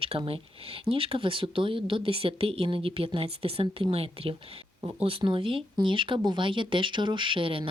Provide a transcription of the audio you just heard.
Ніжка висотою до 10, іноді 15 см. В основі ніжка буває дещо розширена.